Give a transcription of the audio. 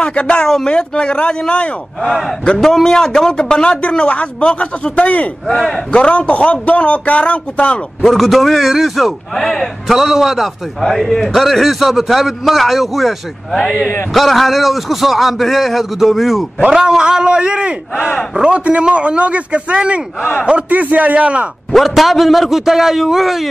Ka dhaca oo meydadka laga raadinaayo, gadoomiyaha gobolka Banaadirna waxaas booqas asutay garoonka Qoobdoon oo Kaaraan ku taalo. War guddoomiye Yariisow talada waa dhaaftay. Qaraxiisoo Bataabid magac ayuu ku yeeshay. Qaraxan inuu isku soo caanbixiyay ahayd guddoomiyuhu. Horaan waxaa loo yidhi rootnimo cunoogiska seenin hortiisii ayaana. War Taabid markuu tagaayuu wuxuu.